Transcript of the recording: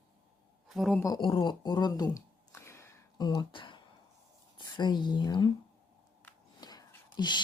Хвороба у роду. От, це є. І